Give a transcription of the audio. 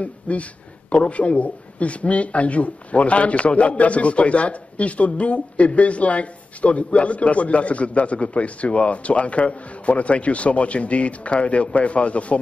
This corruption war is me and you. And thank you so much. That's a good place. Of that is to do a baseline study. We are looking for the That's a good place to anchor. I want to thank you so much indeed. Kayode Opeifa is the former